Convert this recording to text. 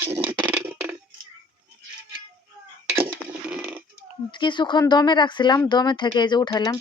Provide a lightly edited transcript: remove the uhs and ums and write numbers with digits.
কিছুক্ষণ দমে রাখছিলাম, দমে থেকে এই যে উঠাইলাম।